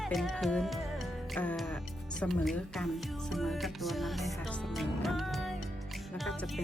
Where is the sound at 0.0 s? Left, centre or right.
Centre.